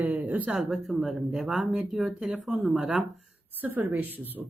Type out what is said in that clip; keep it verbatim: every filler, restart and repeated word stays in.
Özel bakımlarım devam ediyor. Telefon numaram sıfır beş yüz otuz.